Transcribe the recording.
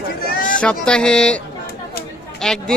সপ্তাহে একদিন।